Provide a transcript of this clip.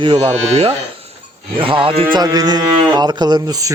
Geliyorlar buraya. Adeta beni arkalarını.